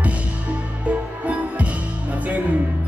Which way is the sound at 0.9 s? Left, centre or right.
Right.